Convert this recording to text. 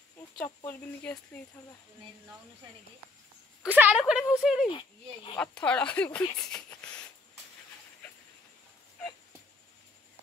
ମୁଁ ଚପଲ ପିନ୍ଧିକି ଆସିଲେ ହେଇଥାନ୍ତା। ସାଡ଼େ କୁଆଡ଼େ ଭୁଷେଇଦେବି କଥା କହୁଛି।